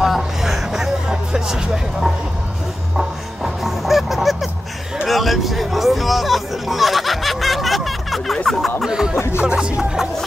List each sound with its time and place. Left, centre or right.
0.0 s music: centre
3.0 s honk: centre
5.0 s hubbub: centre
8.5 s music: centre
8.8 s music: centre
9.4 s speech: right